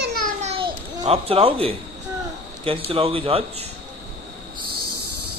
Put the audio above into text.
आप चलाओगे? हाँ। कैसे चलाओगे जहाज?